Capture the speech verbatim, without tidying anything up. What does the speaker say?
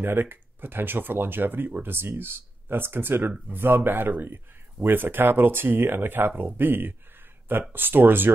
Genetic potential for longevity or disease. That's considered the battery with a capital T and a capital B that stores your